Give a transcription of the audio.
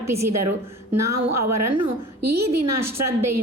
ಅರ್ಪಿಸಿದರು. ನಾವು ಅವರನ್ನು ಈ ದಿನ ಶ್ರದ್ಧೆಯಿಂದ.